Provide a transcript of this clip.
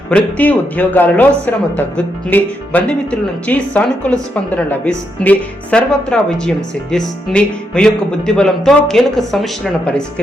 వృత్తి ఉద్యోగాలలో శ్రమ తగ్గుతుంది. బంధుమిత్రుల నుంచి సానుకూల స్పందన లభిస్తుంది. సర్వత్రా విజయం సిద్ధిస్తుంది. మీ యొక్క బుద్ధి బలంతో కీలక సమస్యలను పరిష్కరిస్తారు.